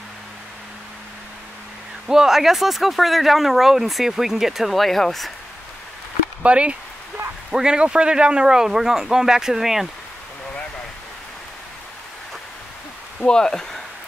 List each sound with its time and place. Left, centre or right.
2.0 s speech: centre
6.4 s a man's voice: centre
13.2 s speech: centre